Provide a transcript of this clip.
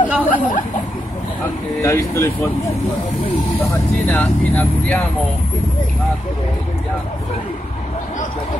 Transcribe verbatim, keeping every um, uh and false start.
Hai visto le foto? Stamattina inauguriamo un altro impianto.